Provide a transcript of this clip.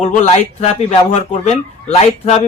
বলবো light therapy ব্যবহার করবেন। Light therapy.